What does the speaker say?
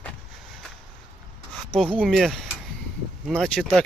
По гумі, наче так.